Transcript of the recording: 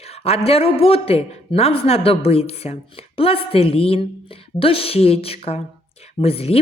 А для роботи нам знадобиться пластилін, дощечка. Ми зліпимо.